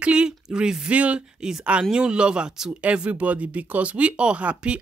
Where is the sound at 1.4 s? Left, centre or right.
Centre.